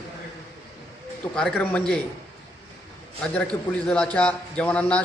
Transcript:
तो कार्यक्रम म्हणजे राज्य राखीव पोलीस दलाच्या जवानांना.